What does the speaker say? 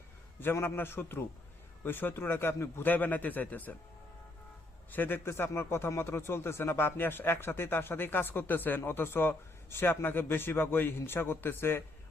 যেমন আপনার শত্রু, ওই শত্রুটাকে আপনি ভুদাই বানাইতে চাইতেছেন, সে দেখতেছে আপনার কথা মাত্র চলতেছে না, বা আপনি একসাথেই তার সাথেই কাজ করতেছেন, অথচ সে আপনাকে বেশিরভাগ ওই হিংসা করতেছে।